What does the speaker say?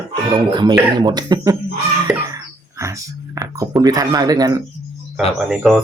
ลงเขมรให้หมด ขอบคุณพี่ทัศน์มากด้วยงั้น ครับ อันนี้ก็